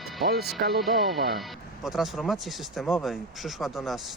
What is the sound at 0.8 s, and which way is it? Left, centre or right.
Speech, centre.